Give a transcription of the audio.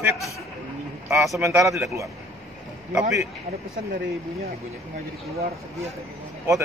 Fix, sementara tidak keluar. Gimana? Tapi ada pesan dari ibunya, nggak jadi keluar, sedih atau gimana? Oh,